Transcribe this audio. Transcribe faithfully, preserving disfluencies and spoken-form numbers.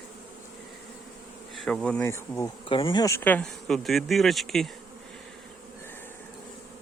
Щоб у них був кормежка. Тут дві дирочки.